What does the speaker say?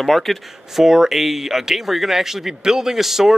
Market for a game where you're going to actually be building a sword.